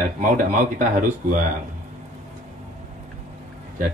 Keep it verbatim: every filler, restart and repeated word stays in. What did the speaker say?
Mau tidak mau kita harus buang.